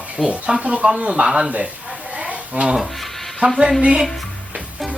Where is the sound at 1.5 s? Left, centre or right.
Right.